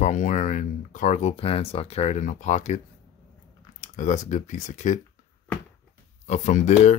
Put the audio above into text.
I'm wearing cargo pants, I carry it in a pocket. That's a good piece of kit. Up from there,